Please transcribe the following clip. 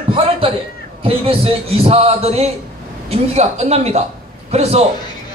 8월 달에 KBS 이사들의 임기가 끝납니다. 그래서